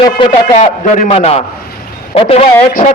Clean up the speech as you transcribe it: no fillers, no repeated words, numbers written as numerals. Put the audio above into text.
লক্ষ টাকা জরিমানা অথবা একসাথে।